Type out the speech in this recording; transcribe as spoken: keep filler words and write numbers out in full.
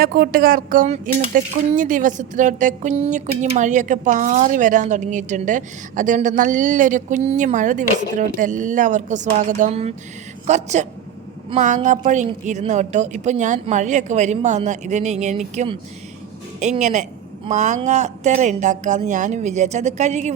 കൂട്ടുകാർക്കും ഇന്നത്തെ കുഞ്ഞു ദിവസത്തിലോട്ട് കുഞ്ഞു കുഞ്ഞു മഴയൊക്കെ പാറി വരാൻ തുടങ്ങിയിട്ടുണ്ട്. അതുകൊണ്ട് നല്ലൊരു കുഞ്ഞു മഴ ദിവസത്തിലോട്ട് എല്ലാവർക്കും സ്വാഗതം. കുറച്ച് മാങ്ങാപ്പഴം ഇരുന്ന് കേട്ടോ. ഇപ്പം ഞാൻ മഴയൊക്കെ വരുമ്പോൾ ആണ് ഇതിന് എനിക്കും ഇങ്ങനെ മാങ്ങാത്തറ ഉണ്ടാക്കാമെന്ന് ഞാനും വിചാരിച്ചു. അത് കഴുകി.